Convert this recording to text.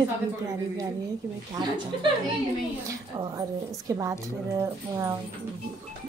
इतनी प्यारी प्यारी है कि मैं क्या बताऊँ। और उसके बाद फिर।